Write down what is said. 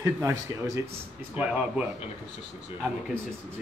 Knife skills, it's quite hard work. And the consistency. And the consistency.